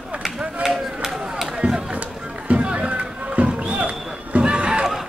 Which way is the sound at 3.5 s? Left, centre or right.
Right.